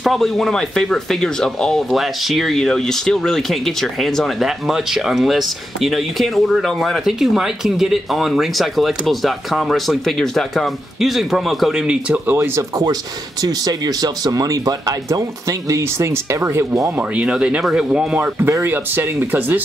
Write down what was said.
Probably one of my favorite figures of all of last year. You know, you still really can't get your hands on it that much unless, you know, you can't order it online. I think you might can get it on ringsidecollectibles.com, wrestlingfigures.com, using promo code MDTOYS, of course, to save yourself some money, but I don't think these things ever hit Walmart. You know, they never hit Walmart. Very upsetting because this